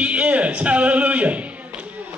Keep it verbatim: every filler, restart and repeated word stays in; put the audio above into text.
Is. Hallelujah.